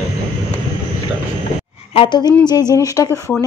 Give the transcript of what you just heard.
এতদিন যে জিনিসটাকে ফোনে।